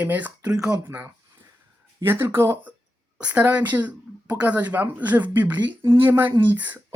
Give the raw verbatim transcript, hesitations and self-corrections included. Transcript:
Ziemia jest trójkątna. Ja tylko starałem się pokazać wam, że w Biblii nie ma nic.